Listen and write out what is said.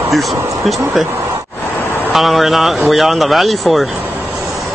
Houston. Houston, okay. How long were y'all in the valley for?